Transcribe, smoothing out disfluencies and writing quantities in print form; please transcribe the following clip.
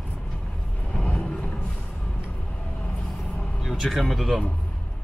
I uciekamy do domu.